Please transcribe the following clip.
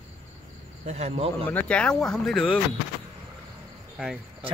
Tới 21 mà nó chá quá không thấy đường. Đây.